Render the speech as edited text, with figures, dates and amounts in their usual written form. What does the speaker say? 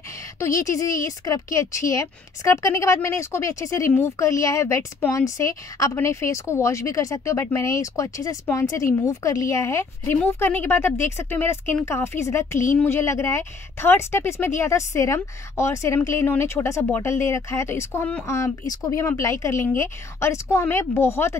तो ये चीज़ें ये स्क्रब की अच्छी है। स्क्रब करने के बाद मैंने इसको भी अच्छे से रिमूव कर लिया है वेट स्पॉन्ज से। आप अपने फेस को वॉश भी कर सकते हो, बट मैंने इसको अच्छे से स्पॉन्ज से रिमूव कर लिया है। रिमूव करने के बाद आप देख सकते हो मेरा स्किन काफ़ी ज़्यादा क्लीन मुझे लग रहा है। थर्ड स्टेप इसमें दिया था सिरम, और सिरम के लिए इन्होंने छोटा सा बॉटल दे रखा है, तो इसको भी हम अप्लाई कर लेंगे और इसको हमें बहुत